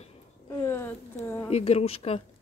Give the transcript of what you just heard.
Это... Игрушка.